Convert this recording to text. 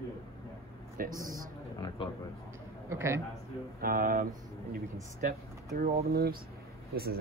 This. Counterclockwise. Okay. And we can step through all the moves. This is